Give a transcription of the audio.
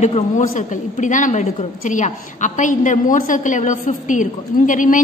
எடுக்கிறோம் மோர் சர்க்கிள் இப்படி தான் நம்ம எடுக்கிறோம், சரியா? அப்போ இந்த மோர் சர்க்கிள் எவ்வளோ? 50 இருக்கும். இங்கே ரிமைனிங்.